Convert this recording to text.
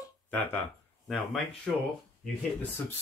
Dada. Now make sure you hit the subscribe.